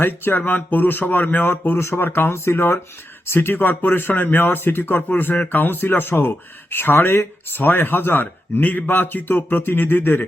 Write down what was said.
Vice chairman, পৌরসভার mayor, পৌরসভার councillor, city কর্পোরেশনের মেয়র, সিটি কর্পোরেশনের কাউন্সিলর সহ 6,500 নির্বাচিত প্রতিনিধিদের।